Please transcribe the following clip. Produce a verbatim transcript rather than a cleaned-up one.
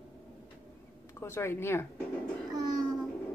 Goes right in here.